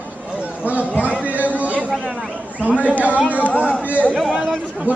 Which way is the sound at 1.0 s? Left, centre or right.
Right.